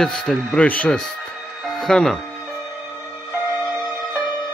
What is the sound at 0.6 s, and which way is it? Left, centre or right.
Speech, centre.